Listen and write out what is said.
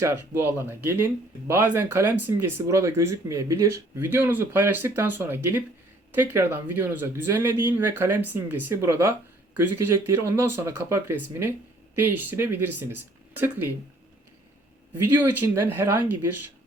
Bu alana gelin. Bazen kalem simgesi burada gözükmeyebilir. Videonuzu paylaştıktan sonra gelip tekrardan videonuza düzenle deyin ve kalem simgesi burada gözükecektir. Ondan sonra kapak resmini değiştirebilirsiniz. Tıklayayım. Video içinden herhangi bir